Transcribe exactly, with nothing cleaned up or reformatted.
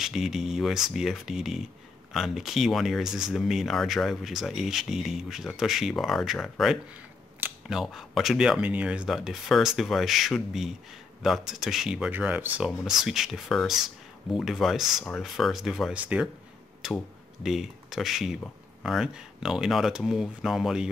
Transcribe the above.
D D, U S B F D D, and the key one here is this is the main hard drive, which is a H D D, which is a Toshiba hard drive, right? Now, what should be happening here is that the first device should be that Toshiba drive. So I'm gonna switch the first boot device, or the first device there, to the Toshiba. All right. Now, in order to move, normally